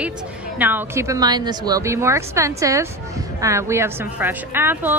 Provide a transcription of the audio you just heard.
Now, keep in mind, this will be more expensive. We have some fresh apples.